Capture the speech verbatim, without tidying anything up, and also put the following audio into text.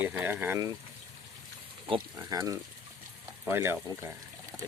ให้อาหาร กบอาหาร หอยแล้วผมก็จะ